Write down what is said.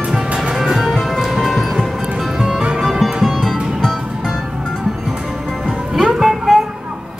終点です。